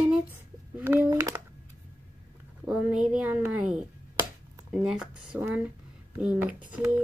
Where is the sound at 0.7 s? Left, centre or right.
Centre.